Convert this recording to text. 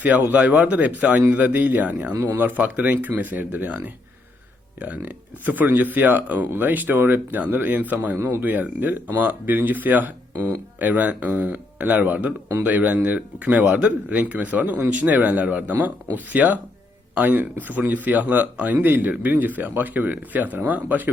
Siyah uzay vardır. Hepsi aynı da değil yani. Yani onlar farklı renk kümesidir yani. Yani sıfırıncı siyah uzay işte o reptilyandır. Yeni Samanyolu'nun olduğu yerdir. Ama birinci siyah evrenler vardır. Onda evrenler küme vardır. Renk kümesi vardır. Onun içinde evrenler vardır ama o siyah aynı sıfırıncı siyahla aynı değildir. Birinci siyah başka bir siyahtır ama başka.